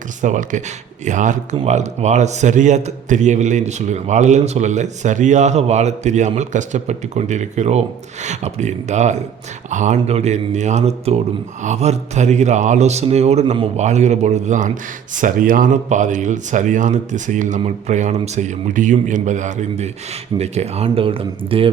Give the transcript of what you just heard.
கிறிஸ்தவ வாழ்க்கை யாருக்கும் வாழ சரியாக தெரியவில்லை என்று சொல்கிறேன். வாழலைன்னு சொல்லலை, சரியாக வாழ தெரியாமல் கஷ்டப்பட்டு கொண்டிருக்கிறோம். அப்படி என்றால் ஆண்டவருடைய ஞானத்தோடும் அவர் தருகிற ஆலோசனையோடு நம்ம வாழ்கிற பொழுதுதான் சரியான பாதையில் சரியான திசையில் நம்ம பிரயாணம் செய்ய முடியும் என்பதை அறிந்து இன்றைக்கு ஆண்டவரிடம் தேவ.